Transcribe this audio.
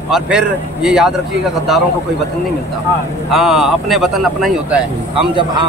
और फिर ये याद रखिएगा, गद्दारों को कोई वतन नहीं मिलता। हाँ, अपने वतन अपना ही होता है। हम जब हाँ।